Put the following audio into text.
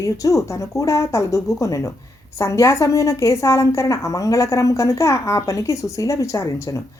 తను కూడా తలదువ్వుకొనెను. సంధ్యా సమయమున కేశాలంకరణ అమంగళకరం కనుక ఆ పనికి సుశీల విచారించెను.